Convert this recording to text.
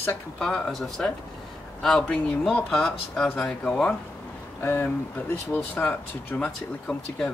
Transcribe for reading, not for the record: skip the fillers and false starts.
Second part, as I said, I'll bring you more parts as I go on, but this will start to dramatically come together.